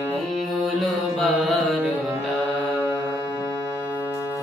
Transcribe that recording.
মঙ্গল বারতা।